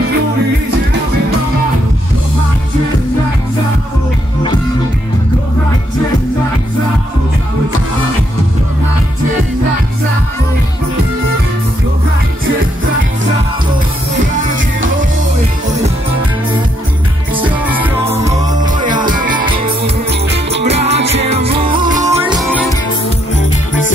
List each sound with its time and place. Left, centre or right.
17.3 s music: centre
19.0 s music: right; by 22.7 s centre